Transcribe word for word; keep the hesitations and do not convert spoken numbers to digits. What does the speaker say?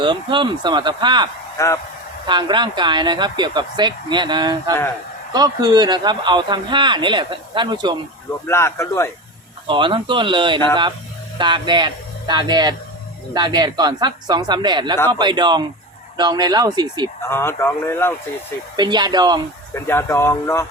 ริมเพิ่มสมรรถภาพ ครับ ทางร่างกายนะครับ เกี่ยวกับเซ็กเนี่ยนะครับ อ่า ก็คือนะครับเอาทั้งห้านี่แหละท่านผู้ชม รวมรากเขาด้วย ถอนทั้งต้นเลยนะครับ ตากแดด ตากแดด ตากแดดก่อนสักสองสามแดดแล้วก็ไปดองดองในเหล้าสี่สิบ อ๋อดองในเหล้าสี่สิบ เป็นยาดอง เป็นยาดองเนาะ